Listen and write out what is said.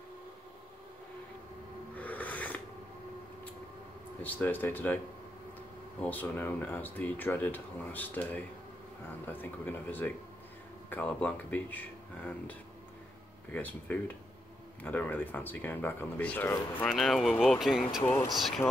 It's Thursday today, also known as the dreaded last day, and I think we're going to visit Calablanca Beach and go get some food. I don't really fancy going back on the beach today. Right now we're walking towards